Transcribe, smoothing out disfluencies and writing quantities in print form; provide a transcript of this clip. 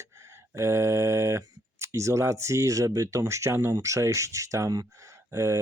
izolacji, żeby tą ścianą przejść tam.